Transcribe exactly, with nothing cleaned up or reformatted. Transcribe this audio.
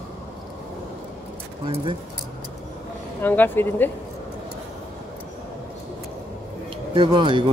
아닌데? 안 갈 필인데? 해봐, 이거.